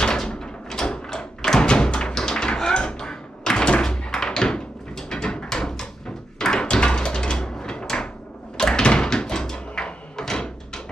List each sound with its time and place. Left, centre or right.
0.0 s door: centre
1.6 s music: left
6.3 s door: centre